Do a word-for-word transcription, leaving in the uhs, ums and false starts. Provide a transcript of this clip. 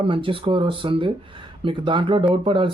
మంచి స్కోర్ వస్తుంది. మీకు దాంట్లో డౌట్ పడాల్సిన.